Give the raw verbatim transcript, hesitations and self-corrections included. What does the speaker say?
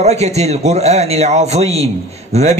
Bereketil Kur'anil Azim ve.